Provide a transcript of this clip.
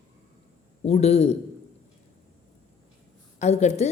உடு. அதுக்கடுத்து.